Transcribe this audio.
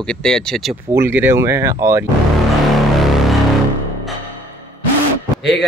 कितने अच्छे अच्छे फूल गिरे हुए हैं। और हे।